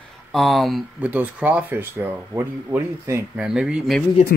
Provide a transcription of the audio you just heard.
With those crawfish though, what do you think, man? Maybe we get some.